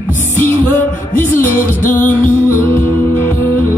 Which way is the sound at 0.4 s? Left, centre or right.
Left.